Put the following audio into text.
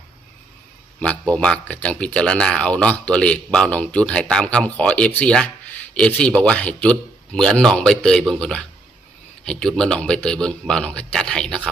มักบ่มักก็จังพิจารณาเอาเนาะตัวเลขบ่าวหนองจุดให้ตามคำขอ FC นะ FC บอกว่าให้จุดเหมือนน้องใบเตยเบิ่งเพิ่นว่า ให้จุดเหมือนน้องใบเตยเบิ่งบ่าวหนองก็จัดให้นะครับ